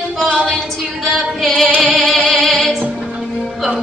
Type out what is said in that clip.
Fall into the pit.